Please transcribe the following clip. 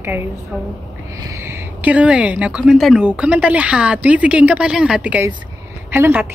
Guys, so ke re wena commenta, no commenta le heart. O itse ke nka ba leng gate, guys, ga leng gate.